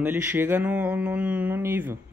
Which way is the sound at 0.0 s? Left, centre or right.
Centre.